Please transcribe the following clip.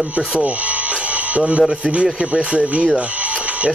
Empezó, donde recibí el GPS de vida.